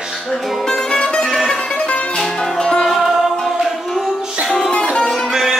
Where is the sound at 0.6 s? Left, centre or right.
Centre.